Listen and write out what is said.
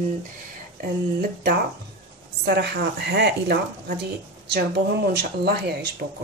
اللذة الصراحة هائلة، غادي تجربوهم وان شاء الله يعجبوكم.